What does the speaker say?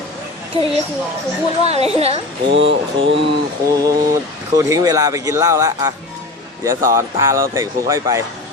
ทีนี้ครูพูดว่าอะไรนะ ครูทิ้งเวลาไปกินเหล้าแล้วอ่ะ เดี๋ยวสอนตาเราเสร็จครูค่อยไป